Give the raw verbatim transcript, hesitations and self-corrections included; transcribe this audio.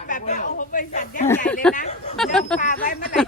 แบบว่าโอ้โหบริษัทยักษ์ใหญ่เลยนะจองปลาไว้เมื่อไหร่